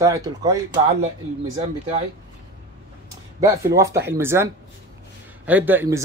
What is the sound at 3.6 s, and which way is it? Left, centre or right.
Speech, centre.